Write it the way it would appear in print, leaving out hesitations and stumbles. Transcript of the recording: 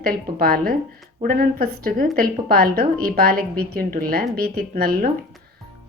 ತೆಲ್ಪು ಪಾಲು ಉಡನನ್ ಫಸ್ಟ್ಗೆ ತೆಲ್ಪು ಪಾಲ್ಡು ಈ ಪಾಲೆಗೆ ಬೀತಿಯುಂಟುಲ್ಲ ಬೀತಿತ್ನಲ್ಲು.